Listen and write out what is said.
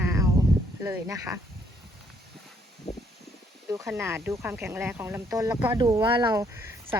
เอาเลยนะคะ ดูขนาดดูความแข็งแรงของลำต้น แล้วก็ดูว่าเราสา